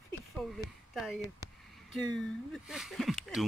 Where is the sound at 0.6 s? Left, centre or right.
Centre.